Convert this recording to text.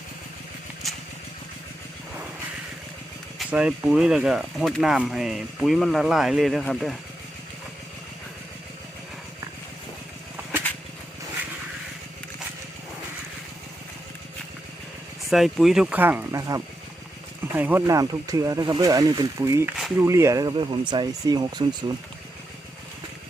ใส่ปุ๋ยแล้วก็รดน้ำให้ปุ๋ยมันละลายเลยนะครับเด้อ ใส่ปุ๋ยทุกครั้งนะครับ ให้รดน้ำทุกเทื่อนะครับเด้ออันนี้เป็นปุ๋ยยูเรียนะครับเด้อผมใส่4600